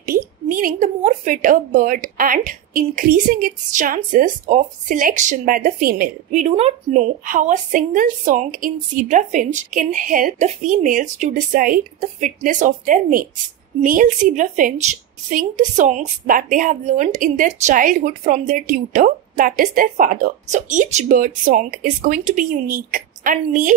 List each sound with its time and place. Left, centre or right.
0.0 s a woman's voice: right